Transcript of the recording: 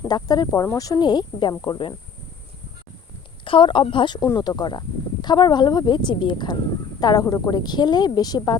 ডাক্তারের পরামর্শ নিয়েই ব্যায়াম করবেন। খাওয়ার অভ্যাস উন্নত করা। খাবার ভালোভাবে চিবিয়ে খান। তাড়াহুড়ো করে খেলে বেশি।